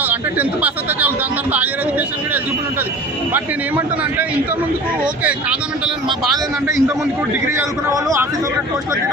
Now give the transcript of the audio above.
అంటే 10th pass అయితే చాలు, దాని తర్వాత హైయర్ ఎడ్యుకేషన్ కూడా ఎలిజిబుల్ ఉంటుంది. బట్ నేను ఏమంటున్నా అంటే ఇంత ముందుకు ఓకే కాదనంటలేను. మా బాధ ఏంటంటే ఇంత ముందుకు డిగ్రీ చదువుకునే వాళ్ళు ఆఫీసర్ పోస్టులకి.